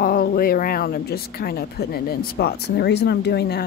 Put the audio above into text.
All the way around, I'm just kind of putting it in spots. And the reason I'm doing that